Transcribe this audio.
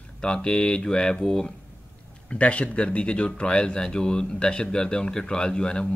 ताकि जो है वो दहशत गर्दी के जो ट्रायल्स हैं, जो दहशत गर्द हैं उनके ट्रायल जो है ना।